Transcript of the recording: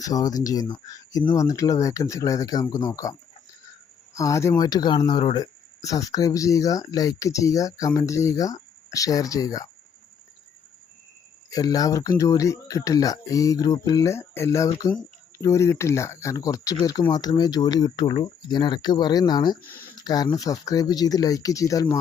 സ്വാഗതം ചെയ്യുന്നു. ഇന്ന് വന്നിട്ടുള്ള വേക്കൻസികൾ ഏതൊക്കെ നമുക്ക് നോക്കാം. ആദ്യമായിട്ട് കാണുന്നവരോട് സബ്സ്ക്രൈബ് ചെയ്യുക, ലൈക്ക് ചെയ്യുക, കമൻറ്റ് ചെയ്യുക, ഷെയർ ചെയ്യുക. എല്ലാവർക്കും ജോലി കിട്ടില്ല. ഈ ഗ്രൂപ്പിലെ എല്ലാവർക്കും ജോലി കിട്ടില്ല. കാരണം കുറച്ച് പേർക്ക് മാത്രമേ ജോലി കിട്ടുള്ളൂ. ഇതിനിടയ്ക്ക് പറയുന്നതാണ്. കാരണം സബ്സ്ക്രൈബ് ചെയ്ത് ലൈക്ക് ചെയ്താൽ.